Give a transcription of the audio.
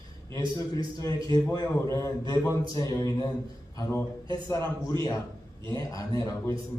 예수 그리스도의 계보에 오른 네 번째 여인은 바로 헷사람 우리아의 아내라고 했습니다.